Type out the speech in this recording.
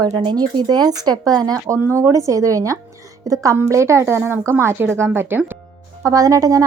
പോയിട്ടുണ്ട്. ഇനിയിപ്പോൾ ഇതേ സ്റ്റെപ്പ് തന്നെ ഒന്നുകൂടി ചെയ്ത് കഴിഞ്ഞാൽ ഇത് കംപ്ലീറ്റ് ആയിട്ട് തന്നെ നമുക്ക് മാറ്റിയെടുക്കാൻ പറ്റും. അപ്പോൾ അതിനായിട്ട് ഞാൻ